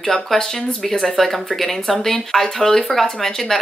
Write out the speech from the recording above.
Job questions because I feel like I'm forgetting something. I totally forgot to mention that